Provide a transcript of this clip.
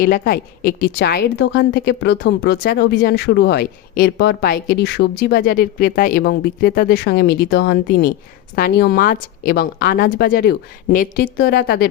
এলাকায় একটি চায়ের দোকান থেকে প্রথম প্রচার অভিযান শুরু হয়। এরপর পাইকারি সবজি বাজারের ক্রেতা এবং বিক্রেতাদের সঙ্গে মিলিত হন তিনি। স্থানীয় মাছ এবং আনাজ বাজারেও নেতৃত্বরা তাদের।